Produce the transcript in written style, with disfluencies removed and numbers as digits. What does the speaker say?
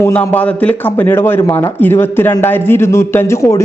മൂന്നാം പാദത്തിൽ കമ്പനിയുടെ വരുമാനം 22,205 കോടി.